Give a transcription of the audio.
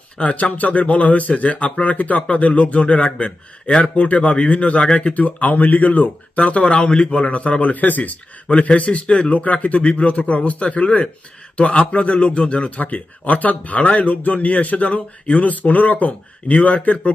চামচাদের বলা হয়েছে যে আপনারা কিন্তু আপনাদের লোকজনদের রাখবেন এয়ারপোর্টে বা বিভিন্ন জায়গায়। কিন্তু আওয়ামী লীগের লোক, তারা তো আবার আওয়ামী লীগ বলে না, তারা বলে ফেসিস্ট, বলে ফেসিস্টের লোকরা কিন্তু বিব্রতকর অবস্থায় ফেলবে, তো আপনাদের লোকজন যেন থাকে। অর্থাৎ ভাড়ায় লোকজন নিয়ে এসে যেন ইউনূস কোন রকম নিউ ইয়র্কের।